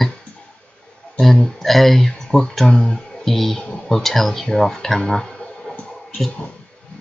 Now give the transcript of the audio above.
And I worked on the hotel here off camera. Just